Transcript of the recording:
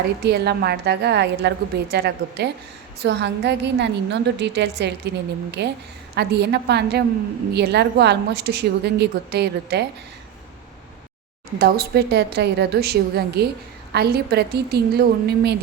ರೀತಿ ಎಲ್ಲ ಮಾಡಿದಾಗ ಎಲ್ಲರಿಗೂ ಬೇಜಾರಾಗುತ್ತೆ. ಸೊ ಹಾಗಾಗಿ ನಾನು ಇನ್ನೊಂದು ಡೀಟೇಲ್ಸ್ ಹೇಳ್ತೀನಿ ನಿಮಗೆ. ಅದು ಏನಪ್ಪ ಅಂದರೆ, ಎಲ್ಲರಿಗೂ ಆಲ್ಮೋಸ್ಟ್ ಶಿವಗಂಗೆ ಗೊತ್ತೇ ಇರುತ್ತೆ. ದಾಬಸ್ಪೇಟೆ ಹತ್ರ ಇರೋದು ಶಿವಗಂಗೆ. ಅಲ್ಲಿ ಪ್ರತಿ ತಿಂಗಳು ಹುಣ್ಣಿಮೆ.